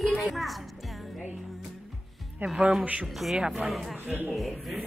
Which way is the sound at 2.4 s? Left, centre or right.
Right.